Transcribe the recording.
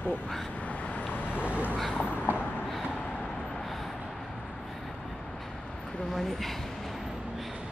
お、車に。